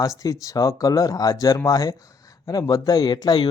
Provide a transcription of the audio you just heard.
5થી 6 colour હાજરમાં છે અને બધા એટલા.